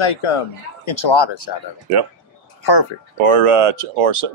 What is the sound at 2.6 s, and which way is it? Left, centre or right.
Speech, left.